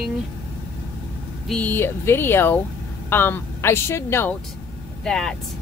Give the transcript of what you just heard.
The video, I should note that